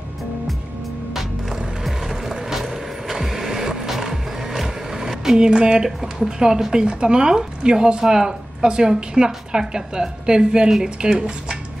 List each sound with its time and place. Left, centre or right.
1.9 s music: centre
3.1 s vehicle: centre
4.6 s speech: centre